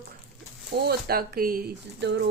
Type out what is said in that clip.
Отакий здоровий.